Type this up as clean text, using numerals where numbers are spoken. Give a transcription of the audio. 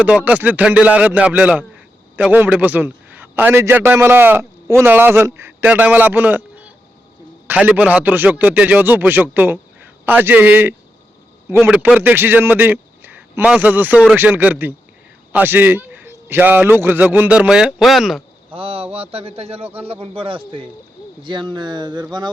तो कसली थंडी लागत नाही आपल्याला त्या कोंबडीपासून. आणि ज्या टायमाला उन्हाळा असेल त्या टायमाला आपण खाली पण हातरू शकतो, त्याच्यावर झोपू शकतो. असे हे गोंबडी प्रत्येक सीजनमध्ये माणसाचं संरक्षण करते. असे ह्या लोकरीचा गुणधर्म आहे. होय अण्णा? हा, वाता बिताच्या लोकांना पण बरं असतंय, ज्यांना जर.